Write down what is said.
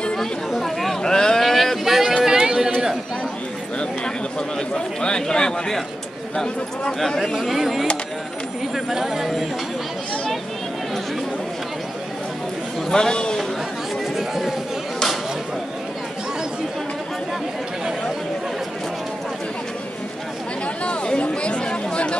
Manolo, ¿no puedes hacer una foto?